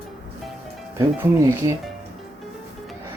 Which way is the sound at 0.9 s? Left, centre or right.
Centre.